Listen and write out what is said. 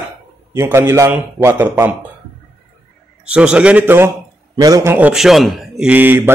yung kanilang water pump. So sa ganito, meron kang option.